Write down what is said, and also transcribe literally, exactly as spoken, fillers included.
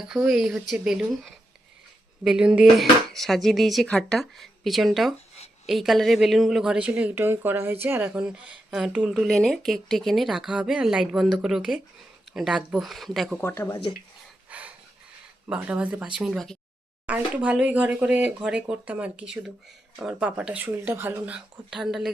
দেখো এই হচ্ছে বেলুন, বেলুন দিয়ে সাজিয়ে দিয়েছি খাটটা, পিছনটাও এই কালারের বেলুনগুলো ঘরে ছিল, এটাও করা হয়েছে। আর এখন টুল টুল এনে কেক টেক এনে রাখা হবে, আর লাইট বন্ধ করে ওকে ডাকবো। দেখো কটা বাজে, বারোটা বাজতে পাঁচ মিনিট বাকি। আর একটু ভালোই ঘরে করে ঘরে করতাম আর কি, শুধু আমার পাপাটার শরীরটা ভালো না, খুব ঠান্ডা লেগে।